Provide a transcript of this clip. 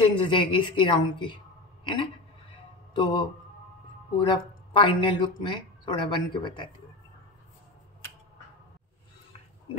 Change हो जाएगी इसकी राउंड की, है ना। तो पूरा फाइनल लुक में थोड़ा बन के बताती हूँ।